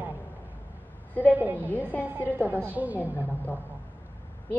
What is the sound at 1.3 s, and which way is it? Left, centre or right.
A woman's voice, right.